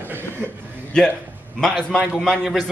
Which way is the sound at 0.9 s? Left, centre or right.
Centre.